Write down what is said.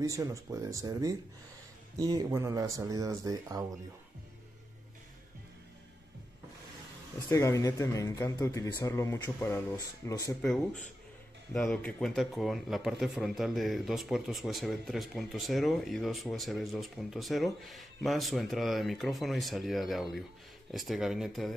Nos puede servir. Y bueno, las salidas de audio. Este gabinete me encanta utilizarlo mucho para los CPUs, dado que cuenta con la parte frontal de dos puertos USB 3.0 y dos USB 2.0, más su entrada de micrófono y salida de audio. Este gabinete.